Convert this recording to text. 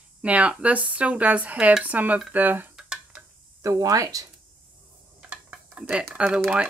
Now this still does have some of the white, that other white.